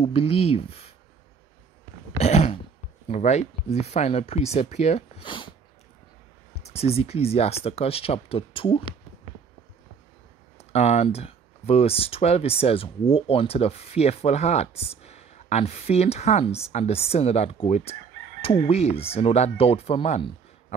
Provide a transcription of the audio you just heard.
Believe. All right, the final precept here. This is Ecclesiasticus chapter 2 and verse 12. It says, woe unto the fearful hearts and faint hands and the sinner that goeth two ways. You know, that doubtful man.